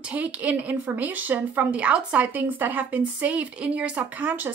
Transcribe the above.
Take in information from the outside, things that have been saved in your subconscious.